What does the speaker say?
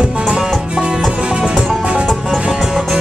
(no speech)